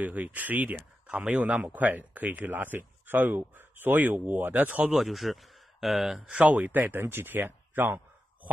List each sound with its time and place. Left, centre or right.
0.0 s speech: right
4.9 s speech: centre
6.4 s speech: right